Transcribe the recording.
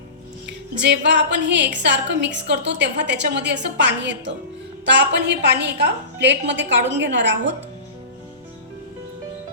जेव्हा आपण हे एकसारखं मिक्स करतो तेव्हा त्याच्यामध्ये असं पाणी येतं, तर आपण हे पाणी एका प्लेटमध्ये काढून घेणार आहोत.